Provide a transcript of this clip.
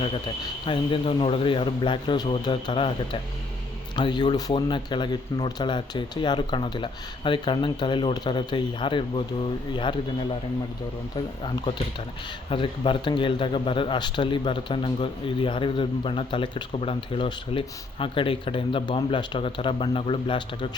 ಆಗುತ್ತೆ. ಆ ಹಿಂದಿಂದ ನೋಡಿದ್ರೆ ಯಾರು ಬ್ಲ್ಯಾಕ್ ರೋಸ್ ಹೋದ ಥರ ಆಗುತ್ತೆ. ಅದು ಇವಳು ಫೋನ್ನ ಕೆಳಗಿಟ್ಟು ನೋಡ್ತಾಳೆ, ಆಚೆ ಈಚೆ ಯಾರೂ ಕಾಣೋದಿಲ್ಲ. ಅದಕ್ಕೆ ಅಣ್ಣಂಗೆ ತಲೇಲಿ ಓಡ್ತಾ ಇರುತ್ತೆ, ಯಾರು ಇರ್ಬೋದು, ಯಾರು ಇದನ್ನೆಲ್ಲ ಅರೇಂಜ್ ಮಾಡಿದವರು ಅಂತ ಅನ್ಕೋತಿರ್ತಾನೆ. ಅದಕ್ಕೆ ಭರತಂಗೆ ಹೇಳಿದಾಗ ಅಷ್ಟರಲ್ಲಿ ಭರತ ನಂಗೆ ಇದು ಯಾರಿದು ಬಣ್ಣ, ತಲೆ ಕೆಡಿಸ್ಕೊಬೇಡ ಅಂತ ಹೇಳೋ ಅಷ್ಟರಲ್ಲಿ ಆ ಕಡೆ ಈ ಕಡೆಯಿಂದ ಬಾಂಬ್ ಬ್ಲಾಸ್ಟ್ ಆಗೋ ಥರ ಬಣ್ಣಗಳು ಬ್ಲಾಸ್ಟ್ ಆಗೋಕ್ಕೆ.